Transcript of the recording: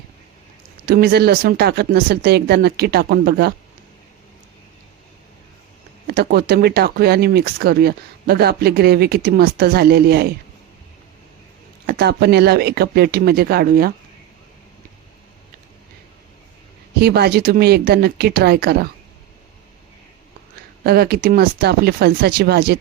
तुम्ही जर लसूण टाकत नसेल तर एकदा नक्की टाकून बघा. आता कोथिंबीर टाकूया आणि मिक्स करूया. बघा, आपली ग्रेव्ही किती मस्त झालेली आहे. आता आपण याला एका प्लेटीमध्ये काढूया. ही भाजी तुम्ही एकदा नक्की ट्राय करा. बघा, किती मस्त आपली फणसाची भाजी.